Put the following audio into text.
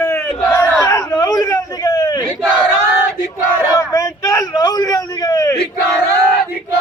ರಾಹುಲ್ ಗಾಂಧಿಗೆ, ಮೆಂಟಲ್ ರಾಹುಲ್ ಗಾಂಧಿಗೆ.